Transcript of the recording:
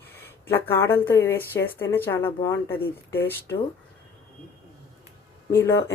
ఇట్లా కాడలతో వేసి చేస్తేనే చాలా బాగుంటుంది ఇది టేస్టు. మీలో.